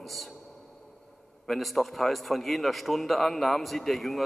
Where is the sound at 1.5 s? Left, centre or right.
Centre.